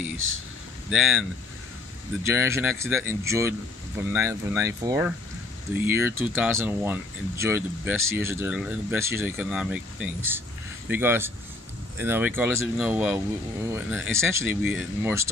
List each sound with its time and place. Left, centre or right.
0.8 s speech: centre
2.2 s speech: centre